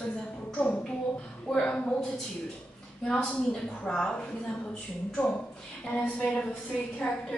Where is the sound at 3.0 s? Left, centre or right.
Centre.